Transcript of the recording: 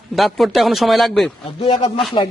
দাঁত পড়তে এখন সময় লাগবে? আর 2-1 মাস লাগবে।